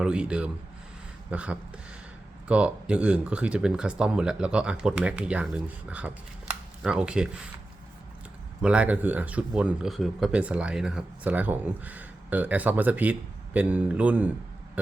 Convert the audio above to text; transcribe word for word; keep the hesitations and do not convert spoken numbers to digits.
รุอิเดิม นะครับ ก็อย่างอื่นก็คือจะเป็น custom หมดแล้ว แล้วก็อ่ะปลดแม็กอีกอย่างหนึ่งนะครับ อ่ะโอเค มาไล่กันคืออ่ะชุดบนก็คือก็เป็นสไลด์นะครับ สไลด์ของเอ่อ Airsoft Masterpiece เป็นรุ่น